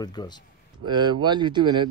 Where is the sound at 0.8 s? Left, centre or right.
Centre.